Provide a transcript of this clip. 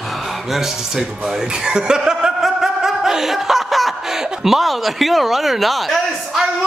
Man, I should just take the bike. Miles, are you going to run or not? Yes, I